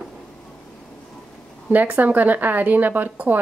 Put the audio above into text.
Next, I'm going to add in about